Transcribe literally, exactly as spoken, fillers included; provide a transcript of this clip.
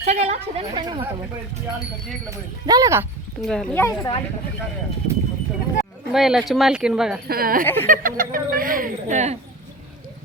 सगळे लक्ष द्या ना त्यांनी मोठं मोठं. झालं का? झालं. या इकडं, अलीकडं. बैलाची मालकीन बघा.